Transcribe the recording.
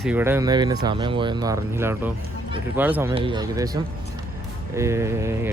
ഇവിടെ നിന്ന് പിന്നെ സമയം പോയെന്നും അറിഞ്ഞില്ല കേട്ടോ. ഒരുപാട് സമയമായി, ഏകദേശം.